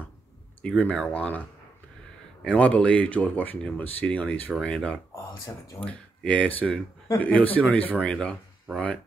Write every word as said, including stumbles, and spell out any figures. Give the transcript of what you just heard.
He grew marijuana. And I believe George Washington was sitting on his veranda. Oh, let's have a joint. Yeah, soon. He was sitting on his veranda, right?